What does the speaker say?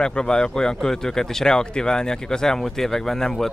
Megpróbálok olyan költőket is reaktiválni, akik az elmúlt években nem voltak.